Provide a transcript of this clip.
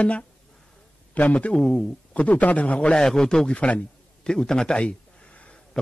Pea mo te ʻu, ko te ʻu tagata fakakole ʻaē ʻa koutou ki Falani, te ʻu tagata ʻaia.